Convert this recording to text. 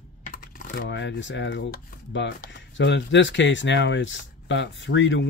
So I just added about, so in this case now it's about 3 to